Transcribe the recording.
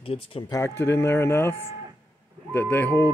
gets compacted in there enough that they hold